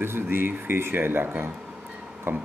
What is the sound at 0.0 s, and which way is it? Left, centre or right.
Speech, right.